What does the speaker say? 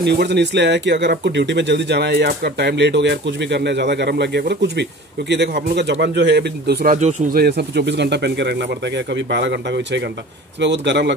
New version इसलिए आया कि अगर आपको ड्यूटी में जल्दी जाना है या आपका टाइम लेट हो गया, कुछ भी करना है, ज़्यादा गर्म लग गया, कुछ भी, क्योंकि देखो आप लोगों का जबान जो है अभी दूसरा जो शूज़ है ये सब 24 घंटा पहन के रखना पड़ता है, क्या कभी 12 घंटा कभी 6 घंटा, इसमें बहुत गर्म।